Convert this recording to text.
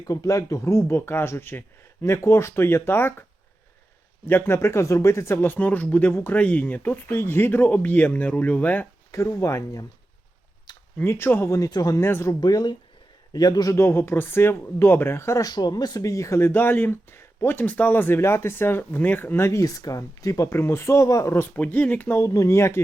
Комплект, грубо кажучи, не коштує так, як, наприклад, зробити це власноруч буде в Україні. Тут стоїть гідрооб'ємне рульове керування. Нічого вони цього не зробили. Я дуже довго просив. Добре, хорошо, ми собі їхали далі. Потім стала з'являтися в них навіска, типа примусова, розподільник на одну, ніяких.